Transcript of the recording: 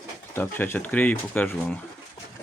Так, зараз відкрию і покажу вам.